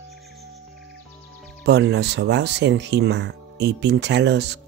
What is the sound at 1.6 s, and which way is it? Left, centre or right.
Speech, right.